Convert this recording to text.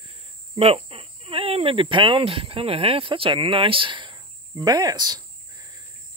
About maybe a pound, pound and a half. That's a nice bass.